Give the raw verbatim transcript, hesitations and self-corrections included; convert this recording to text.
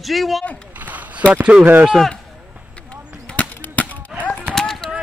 G one. Suck two, Harrison.